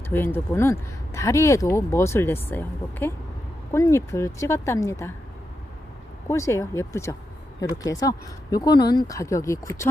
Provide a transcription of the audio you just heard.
도엔드보는 다리에도 멋을 냈어요. 이렇게 꽃잎을 찍었답니다. 꽃이에요. 예쁘죠? 이렇게 해서 요거는 가격이